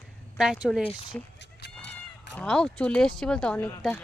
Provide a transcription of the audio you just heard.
প্রায় চলে এসেছি, তাও চলে এসেছি বলতে অনেকটা।